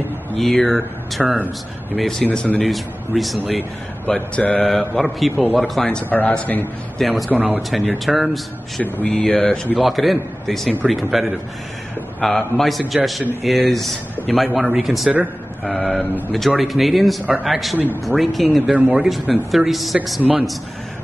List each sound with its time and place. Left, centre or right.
0.4 s speech: centre
2.3 s a man's voice: centre
2.6 s speech: centre
4.1 s mantra: centre
4.6 s speech: centre
6.0 s a man's voice: left
7.0 s speech: centre
7.2 s speech: right
7.7 s speech: centre
8.8 s a man's voice: left
9.1 s mantra: centre
9.8 s speech: centre
18.8 s speech: centre
19.0 s speech: centre